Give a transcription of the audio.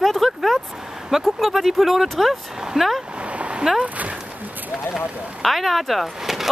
Fährt rückwärts. Mal gucken, ob er die Pylone trifft. Na? Na? Ja, eine hat er. Eine hat er.